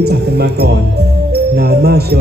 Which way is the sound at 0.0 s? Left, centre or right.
Right.